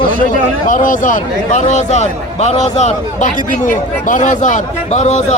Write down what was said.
12,000, 12,000, 12,000, বাকি দিমু, 12,000, 12,000।